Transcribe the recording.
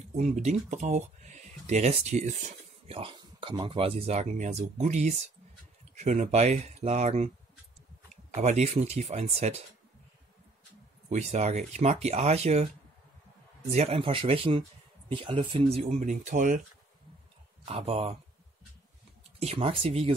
Unbedingt braucht. Der Rest hier ist, ja, kann man quasi sagen, mehr so Goodies, schöne Beilagen, aber definitiv ein Set, wo ich sage, ich mag die Arche, sie hat ein paar Schwächen, nicht alle finden sie unbedingt toll, aber ich mag sie, wie gesagt.